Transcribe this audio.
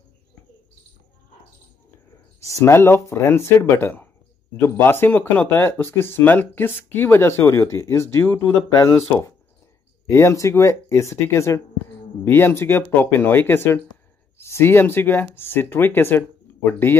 Smell of rancid butter, जो बासी मक्खन होता है उसकी स्मेल किसकी वजह से हो रही होती है? Is due to the presence of A MCQ है acetic acid, B MCQ है propanoic acid, C MCQ है सिट्रिक एसिड और डी।